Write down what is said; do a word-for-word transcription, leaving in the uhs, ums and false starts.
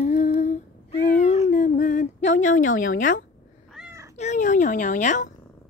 Naman. Nyaw, nyaw, nyaw, nyaw, nyaw. Nyaw, nyaw, nyaw, nyaw, nyaw.